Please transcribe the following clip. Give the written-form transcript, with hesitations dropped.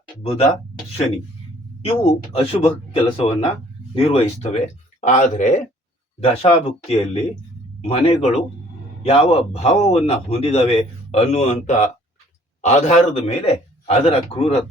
ಬುಧ, ಶನಿ ಇವು ಅಶುಭ ಕೆಲಸವನ್ನು ನಿರ್ವಹಿಸ್ತವೆ. ಆದರೆ ದಶಾಭುಕ್ತಿಯಲ್ಲಿ ಮನೆಗಳು ಯಾವ ಭಾವವನ್ನು ಹೊಂದಿದವೆ ಅನ್ನುವಂಥ ಆಧಾರದ ಮೇಲೆ ಅದರ ಕ್ರೂರತ್ವ.